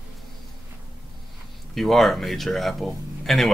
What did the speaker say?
You are a major apple. Anyway.